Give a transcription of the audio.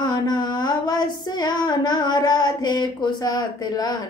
आना अवश्य आना, राधे को साथ लाना।